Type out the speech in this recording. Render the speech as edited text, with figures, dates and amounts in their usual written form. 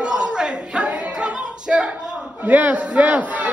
Glory. Come on, church. Yes, yes.